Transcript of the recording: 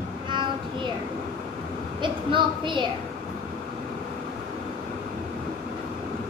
Out here with no fear.